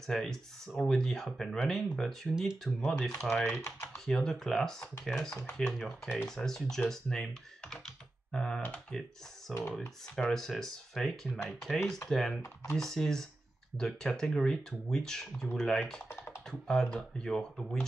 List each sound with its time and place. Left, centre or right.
0.0 s speech: centre
3.3 s speech: left
3.5 s speech: left
4.0 s speech: centre
7.6 s computer keyboard: centre
8.9 s speech: centre
16.1 s computer keyboard: left
16.4 s speech: centre